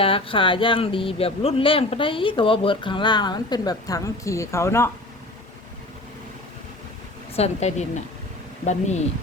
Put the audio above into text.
าฆ่าอย่างดีแบบรุนแรงปานใดก็บ่เบิดข้างล่างน่ะ มันเป็นแบบถังขี้เขาเนาะ ชั้นใต้ดินน่ะ บัดนี้